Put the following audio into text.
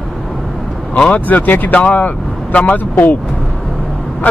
Antes eu tinha que dar mais um pouco.